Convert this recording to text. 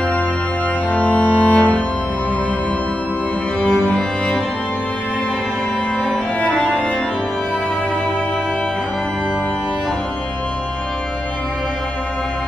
(no speech)